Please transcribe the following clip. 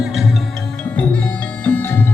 (no speech)